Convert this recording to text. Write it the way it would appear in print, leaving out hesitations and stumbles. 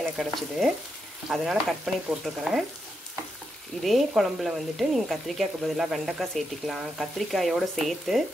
எனக்கு கிடச்சிது, அதனால் கட் பண்ணி போட்டிருக்கிறேன். இதே குழம்புல வந்துட்டு நீங்கள் கத்திரிக்காய்க்கு பதிலாக வெண்டைக்காய் சேர்த்திக்கலாம். கத்திரிக்காயோடு சேர்த்து.